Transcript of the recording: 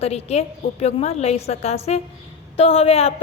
તરીકે ઉપયોગમાં લઈ શકાશે. તો હવે આપણે.